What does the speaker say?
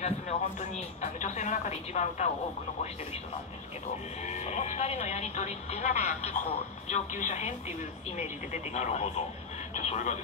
夏目は本当に女性の中で一番歌を多く残してる人なんですけど、その2人のやり取りっていうのが結構上級者編っていうイメージで出てきます。なるほど。じゃあそれがです。